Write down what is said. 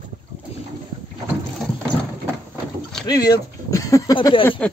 Привет. Опять.